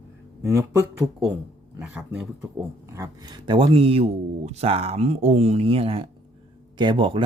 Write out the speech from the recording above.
เนื้อปึกทุกองค์นะครับ เนื้อปึกทุกองค์นะครับ แต่ว่ามีอยู่3องค์นี้นะฮะ แกบอก